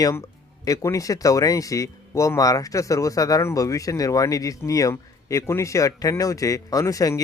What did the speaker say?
1984 व महाराष्ट्र सर्वसाधारण भविष्य निर्वाह निधी नियम 1998चे अनुषंगिक.